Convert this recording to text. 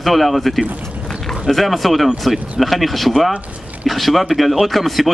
להר הזיתים. אז זה המסורת הנוצרית, לכן היא חשובה, היא חשובה בגלל עוד כמה סיבות.